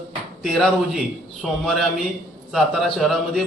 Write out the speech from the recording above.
13 रोजी सोमवारी आम्ही सातारा शहरामध्ये.